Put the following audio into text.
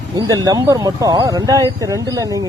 இந்த நம்பர் மட்டும் 2002ல நீங்க.